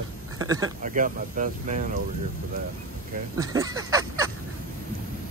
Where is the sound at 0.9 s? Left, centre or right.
Right.